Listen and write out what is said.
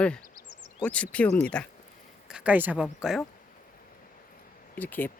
꽃을 피웁니다. 가까이 잡아볼까요? 이렇게.